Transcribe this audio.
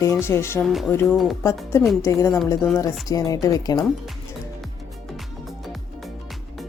ശേഷം ഒരു 10 മിനിറ്റെങ്കിലും നമ്മളിതൊന്ന് റെസ്റ്റ് ചെയ്യാനായിട്ട് വെക്കണം.